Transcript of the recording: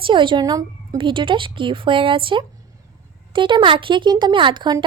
ওই জন্য ভিডিওটা স্কিপ হয়ে গেছে। তো এটা মাখিয়ে কিন্তু আমি আধ ঘন্টা।